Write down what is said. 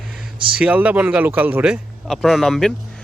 Sealdah Bongaon local ধরে আপনারা নামবেন।